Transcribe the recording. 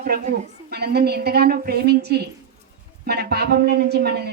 ప్రభు మనందరినీ ఎంతగానో ప్రేమించి మన పాపముల నుంచి మనల్ని.